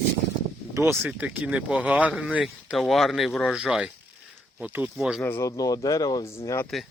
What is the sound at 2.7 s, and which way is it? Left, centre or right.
Speech, centre.